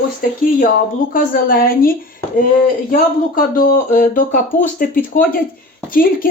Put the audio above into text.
Ось такі яблука зелені. Яблука до капусти підходять тільки.